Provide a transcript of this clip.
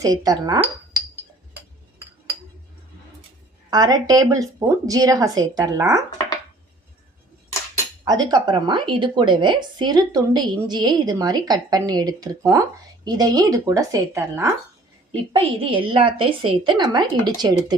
சேர்த்தரலாம். அரை table spoon ஜீரகம் சேர்த்தரலாம். அதுக்கப்புறமா இது கூடவே சிறு துண்டு இஞ்சியை இது மாதிரி கட் பண்ணி எடுத்திருக்கோம். இதையும் இது கூட சேர்த்தரலாம். இப்போ இது எல்லாத்தையும் சேர்த்து நம்ம இடித்து எடுத்து.